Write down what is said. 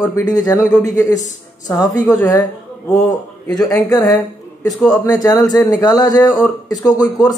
और PTV channel को भी कि इस सहाफ़ी को जो है वो, ये जो एंकर है, इसको अपने चैनल से निकाला जाए और इसको कोई कोर्स।